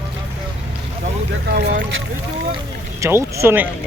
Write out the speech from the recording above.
1451. 1400 ને.